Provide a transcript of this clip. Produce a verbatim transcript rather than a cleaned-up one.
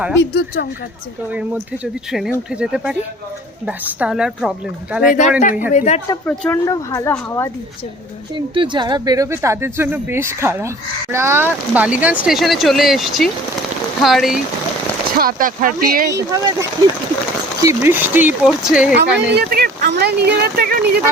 বিদ্যুৎ চমকাচ্ছে। তো এর মধ্যে যদি ট্রেনে উঠে যেতে পারি ব্যাস, তাহলে আর প্রবলেম, তাহলে একেবারে নৈহাটি। ওয়েদারটা প্রচন্ড ভালো, হাওয়া দিচ্ছে পুরো। কিন্তু যারা বেরোবে তাদের জন্য বেশ খারাপ। আমরা বালিগঞ্জ স্টেশনে চলে এসেছি, আর এই ছাতা খাটিয়ে এইভাবে কি বৃষ্টি পড়ছে এখানে। আমরা নিজে থেকে আমরা নিজেদের থেকে নিজেদের।